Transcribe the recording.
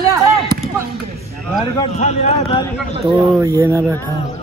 तो ये मैं बैठा हूँ।